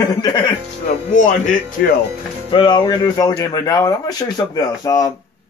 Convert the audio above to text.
That's a one-hit kill. But we're going to do this other game right now, and I'm going to show you something else.